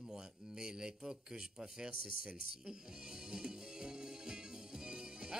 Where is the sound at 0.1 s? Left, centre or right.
Right.